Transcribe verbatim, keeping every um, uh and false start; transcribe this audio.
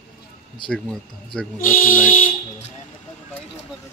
जगमगाता जगमगाती लाइट।